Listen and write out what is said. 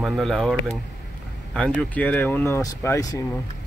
Mando la orden. Andrew quiere uno spicy, mo.